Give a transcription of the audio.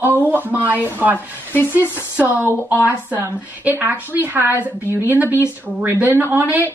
Oh my God, this is so awesome. It actually has Beauty and the Beast ribbon on it.